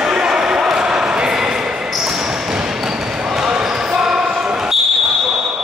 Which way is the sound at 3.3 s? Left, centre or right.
Centre.